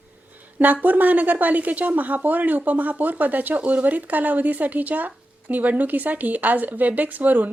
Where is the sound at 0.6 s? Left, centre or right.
Right.